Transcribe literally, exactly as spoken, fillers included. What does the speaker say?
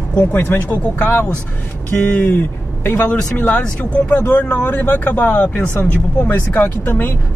Concorrentes, mas a gente colocou carros que tem valores similares que o comprador na hora ele vai acabar pensando, tipo, pô, mas esse carro aqui também.